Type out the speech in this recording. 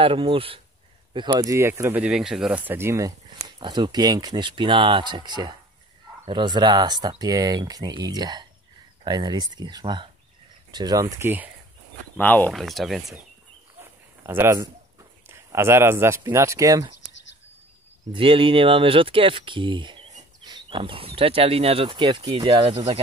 Jarmuż wychodzi, jak trochę będzie większy, go rozsadzimy. A tu piękny szpinaczek się rozrasta, pięknie idzie. Fajne listki już ma. Trzy rządki. Mało, będzie trzeba więcej. A zaraz za szpinaczkiem dwie linie mamy rzodkiewki. Tam trzecia linia rzodkiewki idzie, ale to taka